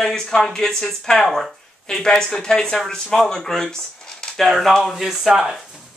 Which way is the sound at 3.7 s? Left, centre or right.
Centre.